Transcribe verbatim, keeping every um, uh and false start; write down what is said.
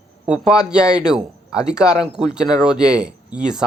ఉపాధ్యాయుడు అధికారం కూల్చిన రోజే ఈ.